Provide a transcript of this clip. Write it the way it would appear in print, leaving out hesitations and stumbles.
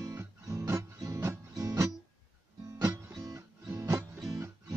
(no speech)